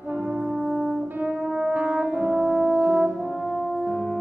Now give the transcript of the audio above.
(no speech)